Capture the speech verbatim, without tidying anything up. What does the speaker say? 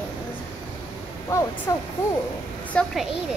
Wow, it's so cool. So creative.